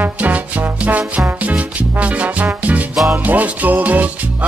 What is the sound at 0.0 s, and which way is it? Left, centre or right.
Music, right.